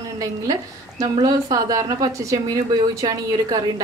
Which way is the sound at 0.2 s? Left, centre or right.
Right.